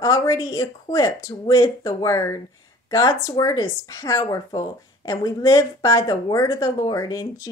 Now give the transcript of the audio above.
Already equipped with the Word. God's Word is powerful, and we live by the word of the Lord in